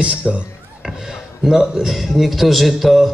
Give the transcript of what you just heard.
No, niektórzy to.